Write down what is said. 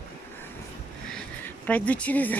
Пойду через